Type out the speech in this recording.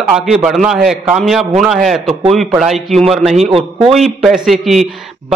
आगे बढ़ना है, कामयाब होना है तो कोई पढ़ाई की उम्र नहीं और कोई पैसे की।